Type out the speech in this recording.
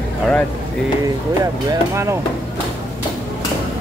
Alright, si Kuya, buena mano.